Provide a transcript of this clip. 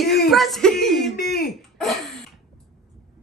Press E. Me.